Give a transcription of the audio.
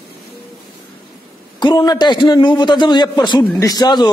Corona test ने नू बता, जब ये परसों डिस्चार्ज हो।